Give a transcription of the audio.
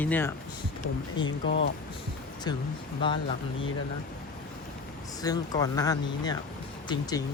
เนี่ยผมเองก็ ถึงบ้านหลังนี้แล้วนะ ซึ่งก่อนหน้านี้เนี่ยจริงๆ